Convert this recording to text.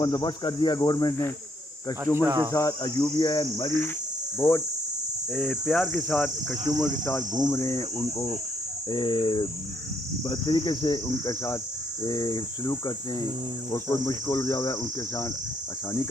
बंदोबस्त कर दिया गवर्नमेंट ने कस्टमर के साथ। अयूबिया है, मरी बहुत प्यार के साथ कस्टमर के साथ घूम रहे हैं, उनको तरीके से उनके साथ सलूक करते हैं और कोई मुश्किल हो जाए उनके साथ आसानी।